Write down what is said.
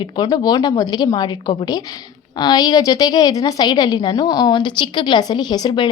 ಇಟ್ಕೊಂಡು ಬೋಂಡ ಮೊದಲಿಗೆ ಮಾಡಿಟ್ಕೊಬಿಡಿ. ಈಗ ಜೊತೆಗೆ ಇದನ್ನು ಸೈಡಲ್ಲಿ ನಾನು ಒಂದು ಚಿಕ್ಕ ಗ್ಲಾಸಲ್ಲಿ ಹೆಸರುಬೇಳೆ.